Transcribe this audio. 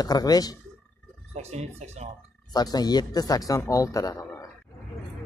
45 87 86. 87 86 raqami.